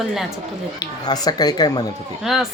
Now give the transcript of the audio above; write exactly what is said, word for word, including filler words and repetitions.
बोलण्याचं पण येत नाही. आज सकाळी काय म्हणत होती? हा.